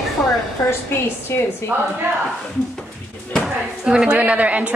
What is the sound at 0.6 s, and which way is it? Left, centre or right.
Speech, left.